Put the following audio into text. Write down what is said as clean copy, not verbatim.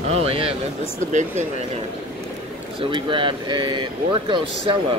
Oh yeah, this is the big thing right here. So we grabbed a Orcocello.